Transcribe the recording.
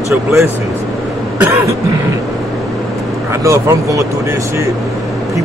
Your blessings. I know if I'm going through this shit, people